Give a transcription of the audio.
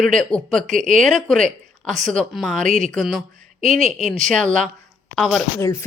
അവരുടെ ഉപ്പക്ക് ഏറെക്കുറെ അസുഖം മാറിയിരിക്കുന്നു. ഇനി ഇൻഷാ അല്ലാ അവർ ഗൾഫിൽ.